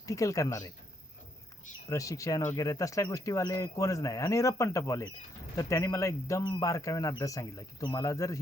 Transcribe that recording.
Practical करणार आहेत, प्रशिक्षण वगैरे तसल्या गोष्टीवाले कोणच नाही आणि रप्पन टपवाले आहेत. तर त्यांनी मला एकदम बारकाव्याने अभ्यास सांगितला की तुम्हाला जर.